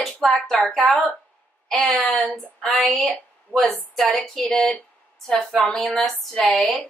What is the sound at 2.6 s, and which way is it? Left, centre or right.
A woman's voice, centre.